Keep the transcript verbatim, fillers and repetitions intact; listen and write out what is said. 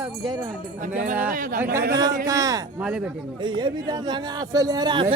अरे काय नाव काय? मला भेटेल. हे बी त्या सांगा, असं.